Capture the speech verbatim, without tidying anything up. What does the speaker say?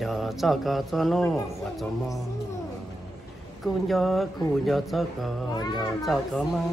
Cho cho có cho nó và cho mò. Cu nhỏ cu nhỏ cho có nhỏ cho có mà.